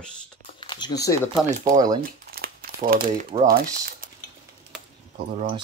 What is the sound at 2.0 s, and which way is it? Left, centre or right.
Crumpling, right.